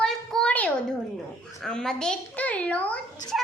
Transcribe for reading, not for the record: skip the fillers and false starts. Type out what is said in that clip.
করেও ধন্য, আমাদের তো লজ্জা।